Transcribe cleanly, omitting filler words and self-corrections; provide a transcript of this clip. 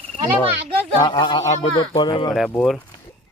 આ બધો પડેલો. પડ્યા બોર.